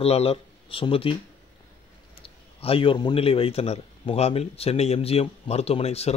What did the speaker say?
பொருளாளர் சுமதி ஆகியோர் முன்னிலை வகித்தனர். முகாமில் சென்னை MGM மருத்துவமனை சிறப்பு.